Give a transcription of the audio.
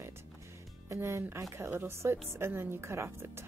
And then I cut little slits, and then you cut off the